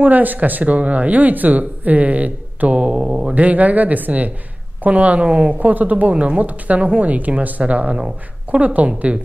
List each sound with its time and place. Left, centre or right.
0.0 s a woman's voice: right